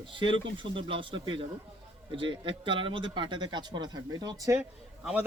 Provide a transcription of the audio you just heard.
সেরকম সুন্দর ব্লাউজটা পেয়ে যাবো। এই যে এক কালারের মধ্যে পাটাতে কাজ করা থাকবে। এটা হচ্ছে আমাদের।